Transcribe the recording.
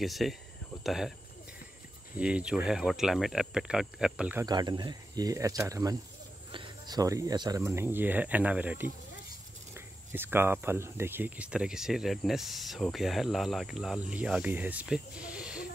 से होता है। ये जो है हॉट क्लाइमेट एप्पल का गार्डन है। ये HRMN, sorry HRMN नहीं, ये है एना वैरायटी। इसका फल देखिए किस तरीके से रेडनेस हो गया है, लाल ही आ गई है इस पर।